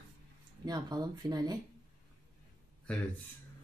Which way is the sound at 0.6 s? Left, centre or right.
Centre.